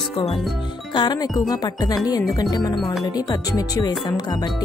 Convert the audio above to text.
కారం ఎక్కువగా పట్టదండి, ఎందుకంటే మనం ఆల్రెడీ పచ్చిమిర్చి వేసాం కాబట్టి.